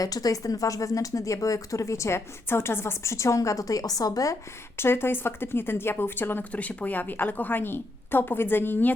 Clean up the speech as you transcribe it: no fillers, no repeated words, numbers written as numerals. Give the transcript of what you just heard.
Czy to jest ten wasz wewnętrzny diabełek, który, wiecie, cały czas was przyciąga do tej osoby, czy to jest faktycznie ten diabeł wcielony, który się pojawi. Ale kochani, to powiedzenie nie.